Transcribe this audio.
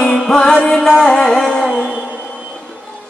भर ले।